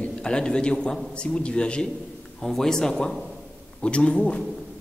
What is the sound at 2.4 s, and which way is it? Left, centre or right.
A man's voice, centre.